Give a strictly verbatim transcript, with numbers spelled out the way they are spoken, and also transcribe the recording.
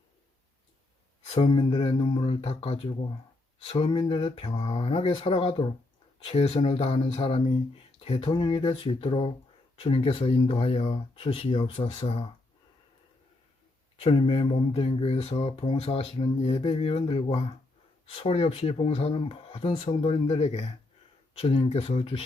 서민들의 눈물을 닦아주고 서민들의 평안하게 살아가도록 최선을 다하는 사람이 대통령이 될 수 있도록 주님께서 인도하여 주시옵소서. 주님의 몸된 교회에서 봉사하시는 예배위원들과 소리 없이 봉사하는 모든 성도님들에게 주님께서 주신